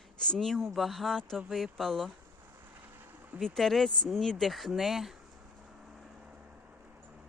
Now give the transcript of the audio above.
Снігу багато випало. Вітерець ні дихне.